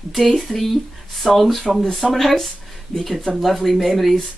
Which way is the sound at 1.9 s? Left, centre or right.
Centre.